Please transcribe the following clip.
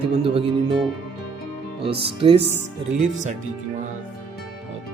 बंधू भगिनींनो, स्ट्रेस रिलीफसाठी किंवा